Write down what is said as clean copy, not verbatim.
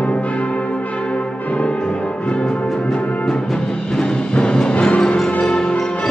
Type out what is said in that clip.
(no speech)